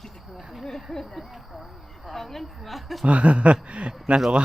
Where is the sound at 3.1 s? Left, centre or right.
Right.